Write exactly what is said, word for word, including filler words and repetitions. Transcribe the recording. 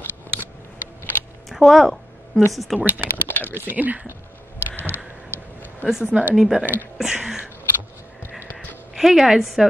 Hello. This is the worst angle I've ever seen. This is not any better. Hey guys, so